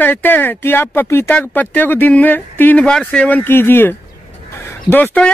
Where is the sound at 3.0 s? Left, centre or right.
Centre.